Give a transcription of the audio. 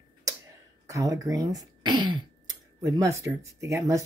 Collard greens with mustards. They got mustard.